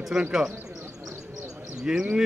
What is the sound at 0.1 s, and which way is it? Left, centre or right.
Speech, centre.